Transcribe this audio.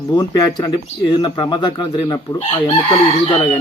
Bone fracture అంటే ఏదైనా ప్రమాదకరం జరిగినప్పుడు ఆ ఎముకలు ఇరుగుదల కానీ.